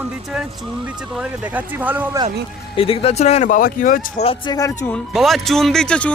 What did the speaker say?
দিচ্ছে এখানে চুন দিচ্ছে, তোমাদেরকে দেখাচ্ছি ভালোভাবে আমি। এই দেখতে পাচ্ছ না এখানে বাবা কিভাবে ছড়াচ্ছে এখানে চুন। বাবা চুন দিচ্ছে, চুন।